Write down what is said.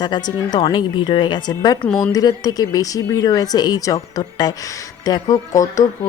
কাছাকাছি কিন্তু অনেক ভিড় হয়ে গেছে, বাট মন্দিরের থেকে বেশি ভিড় হয়েছে এই চত্বরটায়। দেখো কত।